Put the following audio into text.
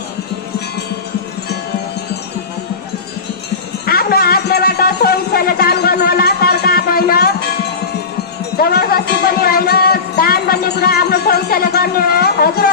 आफ्नो हातलेबाट स्वइच्छाले दान गर्नुहोला, करकाप होइन, जबरजस्ती पनि होइन। दान भन्ने कुरा आफ्नो स्वइच्छाले गर्ने हो। हजुर।